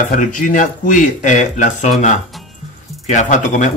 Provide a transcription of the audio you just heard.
ferrugínea. Qui è la zona che ha fatto come